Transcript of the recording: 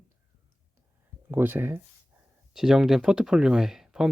곳에 지정된 포트폴리오에 포함.